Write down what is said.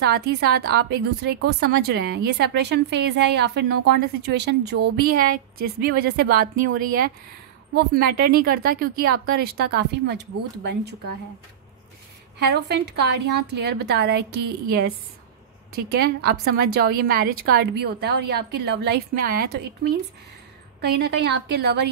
साथ ही साथ आप एक दूसरे को समझ रहे हैं। ये सेपरेशन फेज़ है या फिर no contact situation, जो भी है, जिस भी वजह से बात नहीं हो रही है, वो मैटर नहीं करता, क्योंकि आपका रिश्ता काफ़ी मजबूत बन चुका है। हायरोफेंट कार्ड यहाँ क्लियर बता रहा है कि यस, ठीक है, आप समझ जाओ, ये मैरिज कार्ड भी होता है और ये आपकी लव लाइफ में आया है, तो it means कहीं ना कहीं आपके लवर।